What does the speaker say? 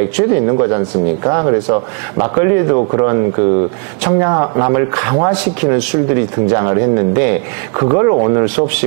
맥주에도 있는 거지 않습니까? 그래서 막걸리에도 그런 그 청량함을 강화시키는 술들이 등장을 했는데 그걸 오늘 수업